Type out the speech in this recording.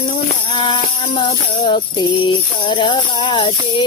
નામ ભક્તિ કરવા.